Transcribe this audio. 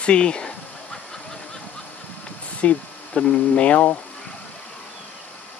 See the male.